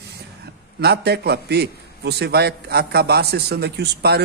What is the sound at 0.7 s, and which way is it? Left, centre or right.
A man's voice, right.